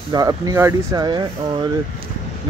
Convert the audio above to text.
अपनी गाड़ी से आए हैं और।